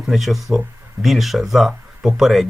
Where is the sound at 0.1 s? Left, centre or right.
Centre.